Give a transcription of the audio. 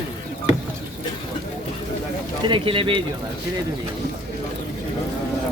Tire kelebeği diyorlar. Tire döneği.